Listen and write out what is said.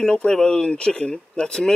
No flavor other than chicken. That tomato.